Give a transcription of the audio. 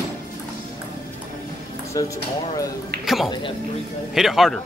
So tomorrow, Come on. They have three Hit it harder.